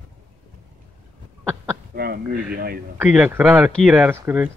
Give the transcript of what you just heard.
Räme mürginaise. Kõigil hakkas rämedalt kiire järsku.